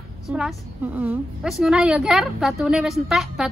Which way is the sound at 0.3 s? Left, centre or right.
Centre.